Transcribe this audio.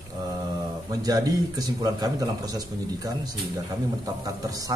Menjadi kesimpulan kami dalam proses penyidikan sehingga kami menetapkan tersangka.